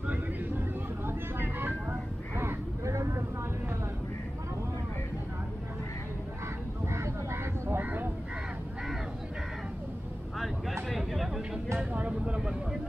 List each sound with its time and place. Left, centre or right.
1.0 s vehicle: right
2.8 s vehicle: right
6.9 s a sound: right
10.4 s vehicle: centre
11.8 s vehicle: right